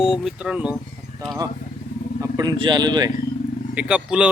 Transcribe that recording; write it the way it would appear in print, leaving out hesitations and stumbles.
मित्रांनो, आता आपण जे आलेलो आहे एका पुलावर.